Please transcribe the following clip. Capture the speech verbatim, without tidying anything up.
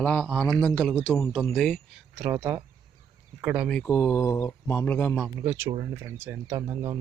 ఆనందం కలుగుతూ ఉంటుంది. తర్వాత ఇక్కడ మీకు మామూలుగా మామూలుగా చూడండి ఫ్రెండ్స్, ఎంత అందంగా.